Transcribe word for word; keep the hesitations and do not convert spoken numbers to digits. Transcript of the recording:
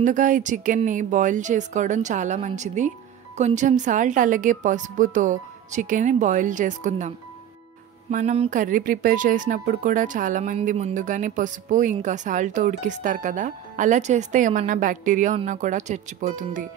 ముందుగా ఈ చికెన్ని బాయిల్ చేసుకోవడం చాలా మంచిది. కొంచెం సాల్ట్ అలాగే పసుపుతో చికెన్ని బాయిల్ చేసుకుందాం. మనం కర్రీ ప్రిపేర్ చేసినప్పుడు కూడా చాలామంది ముందుగానే పసుపు ఇంకా సాల్ట్తో ఉడికిస్తారు కదా, అలా చేస్తే ఏమన్నా బ్యాక్టీరియా ఉన్నా కూడా చచ్చిపోతుంది.